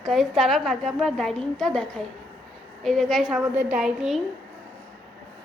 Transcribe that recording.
Guys দাঁড়ান, আগে আমরা ডাইনিংটা দেখাই। এই যে গাইস আমাদের ডাইনিং।